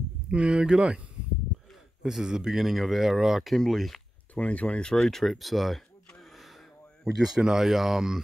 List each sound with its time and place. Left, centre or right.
0.3 s speech: right
2.0 s speech: centre
3.5 s speech: centre
4.4 s speech: left
4.9 s speech: centre
7.2 s speech: centre